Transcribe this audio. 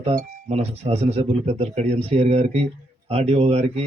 మన శాసనసభ్యులు పెద్దలు కడియం శ్రీహరి గారికి, ఆర్డీఓ గారికి.